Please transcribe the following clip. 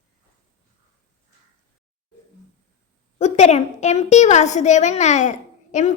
ഉത്തരം MT Vasudevan Nair. M.